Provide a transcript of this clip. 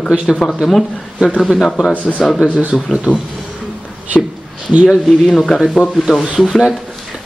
Crește foarte mult, el trebuie neapărat să salveze sufletul. Și el, divinul, care e propriul tău suflet,